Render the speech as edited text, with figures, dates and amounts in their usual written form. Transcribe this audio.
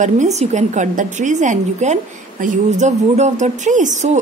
Means you can cut the trees and you can use the wood of the trees. So